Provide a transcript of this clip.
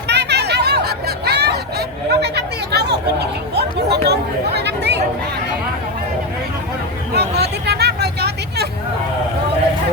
ไม่เขา ไม่ทำตีเขา เขาไม่ทำตี ติดระนาบเลยจอติดเลย